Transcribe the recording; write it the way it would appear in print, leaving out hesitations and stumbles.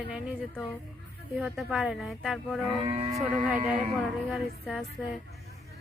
নাই, নিজে তো ই হতে পারে নাই। তারপরেও ছোট ভাইটার পড়ালেখার ইচ্ছা আছে।